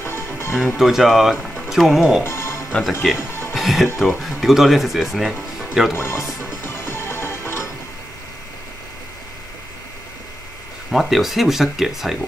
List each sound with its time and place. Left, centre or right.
0.0 s music: left
0.6 s speech: centre
2.2 s music: left
3.0 s speech: centre
3.3 s music: left
3.5 s speech: centre
5.9 s music: left
10.9 s speech: centre